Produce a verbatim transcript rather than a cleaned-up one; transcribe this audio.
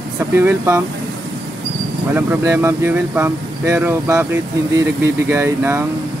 Sa fuel pump, walang problema ang fuel pump, pero bakit hindi nagbibigay ng